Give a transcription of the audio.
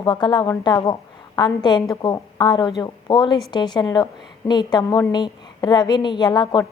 ఒకలా ఉంటావు. అంతెందుకు, ఆ రోజు పోలీస్ స్టేషన్లో నీ తమ్ముణ్ణి రవిని ఎలా.